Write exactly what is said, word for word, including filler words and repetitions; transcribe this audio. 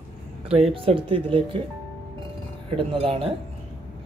Grapes എടുത്ത് ഇതിലേക്ക് ഇടുന്നതാണ്.